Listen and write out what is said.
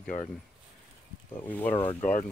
Garden. But we water our garden.